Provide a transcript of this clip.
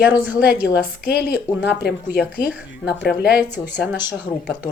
Я розгледіла скелі, у напрямку яких направляється уся наша група.